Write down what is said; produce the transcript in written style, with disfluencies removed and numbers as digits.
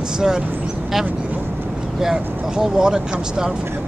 3rd Avenue, where the whole water comes down from the